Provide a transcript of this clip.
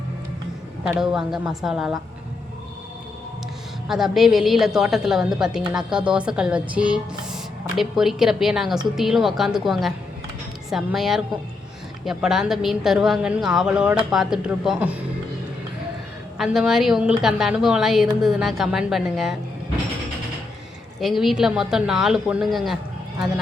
தடவுவாங்க மசாலாலாம். அது அப்படியே வெளியில் தோட்டத்தில் வந்து பார்த்திங்கனாக்கா தோசைக்கல் வச்சு அப்படியே பொரிக்கிறப்பயே நாங்கள் சுற்றிலும் உக்காந்துக்குவோங்க. செம்மையாக இருக்கும். எப்படா அந்த மீன் தருவாங்கன்னு ஆவலோடு பார்த்துட்ருப்போம். அந்த மாதிரி உங்களுக்கு அந்த அனுபவம்லாம் இருந்ததுன்னா கமெண்ட் பண்ணுங்கள். எங்கள் வீட்டில் மொத்தம் 4 பொண்ணுங்கங்க. அதனால்.